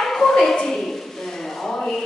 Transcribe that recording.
달코매트리. 네, 이.